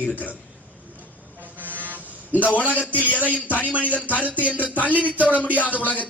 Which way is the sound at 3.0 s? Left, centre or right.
Left.